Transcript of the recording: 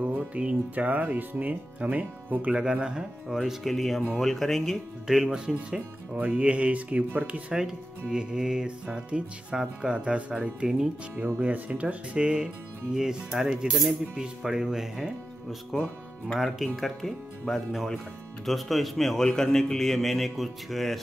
2 3 4 इसमें हमें हुक लगाना है और इसके लिए हम होल करेंगे ड्रिल मशीन से। और ये है इसकी ऊपर की साइड, ये है 7 इंच, 7 का आधा 3.5 इंच, ये हो गया सेंटर से। ये सारे जितने भी पीस पड़े हुए हैं उसको मार्किंग करके बाद में होल करें। दोस्तों इसमें होल करने के लिए मैंने कुछ